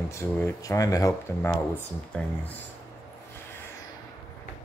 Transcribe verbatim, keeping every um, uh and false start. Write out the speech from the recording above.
Into it, trying to help them out with some things.